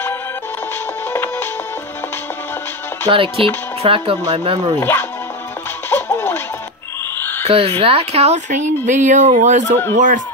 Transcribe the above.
Gotta keep track of my memory. Cause that Caltrain video was worth